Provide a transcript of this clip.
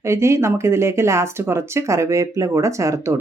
ഇനി നമുക്കിതിലേക്ക് ലാസ്റ്റ് കുറച്ച് കറിവേപ്പില കൂടെ ചേർത്ത് കൊടുക്കാം.